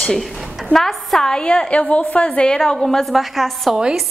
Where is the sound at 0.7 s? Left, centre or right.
Centre.